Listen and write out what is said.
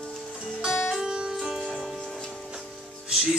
She